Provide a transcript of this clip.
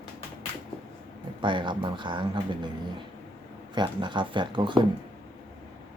ไม่ไปครับมันค้างถ้าเป็นอย่างนี้ แฟลชนะครับ แฟลชก็ขึ้น